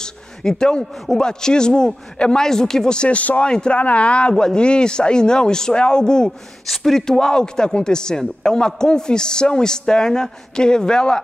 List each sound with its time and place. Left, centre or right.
0.0 s a sound: centre
1.0 s a man's voice: centre
6.7 s a man's voice: centre